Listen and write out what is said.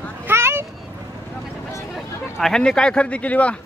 ह्यांनी काय खरेदी केली बा?